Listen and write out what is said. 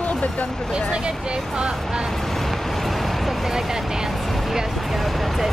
A little bit done for the day. It's like a J-pop, something like that dance. If you guys want to go, that's it.